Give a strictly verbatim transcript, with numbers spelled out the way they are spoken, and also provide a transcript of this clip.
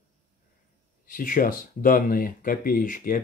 Сейчас данные копеечки.